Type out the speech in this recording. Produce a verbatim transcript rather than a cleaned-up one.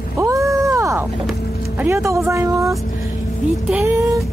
わー、ありがとうございます。見て。